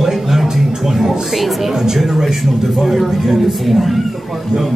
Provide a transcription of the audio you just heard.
Late 1920s, Crazy. A generational divide began to form. Young